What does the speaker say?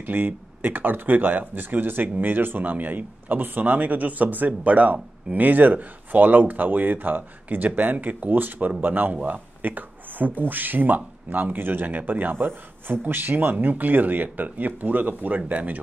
एक अर्थक्वेक आया जिसकी वजह से एक मेजर सुनामी आई। अब उस सुनामी का जो सबसे बड़ा major fall out था वो ये था कि जापान के कोस्ट पर बना हुआ एक फुकुशिमा नाम की जो जगह पर, यहाँ पर Fukushima nuclear reactor ये पूरा का पूरा डैमेज हो।